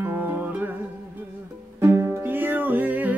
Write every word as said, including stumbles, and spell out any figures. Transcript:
Corner, you hear.